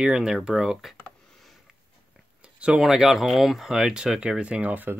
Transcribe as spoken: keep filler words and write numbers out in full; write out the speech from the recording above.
Here and there broke. So when I got home, I took everything off of